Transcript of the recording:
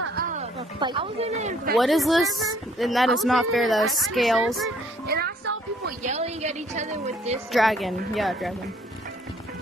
What is this? And that is not fair. That is scales. And I saw people yelling at each other with this. Dragon. Yeah, dragon.